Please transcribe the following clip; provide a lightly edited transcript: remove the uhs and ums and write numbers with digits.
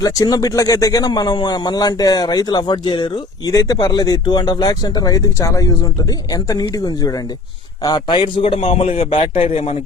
ఇట్లా చిన్న బిట్లకైతే కన్నా మనం మనలాంటి రైతులు అఫోర్డ్ చేయలేరు. ఇదైతే పర్లేదు, 2.5 lakhs అంటే రైతుకి చాలా యూజ్ ఉంటుంది. ఎంత నీట్గా ఉంది చూడండి. ఆ టైర్స్ కూడా మామూలుగా బ్యాక్ టైర్ మనకి.